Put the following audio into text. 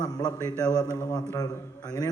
നമ്മൾ അപ്ഡേറ്റ് ആവുക എന്നുള്ളത് മാത്രമാണ്. അങ്ങനെ.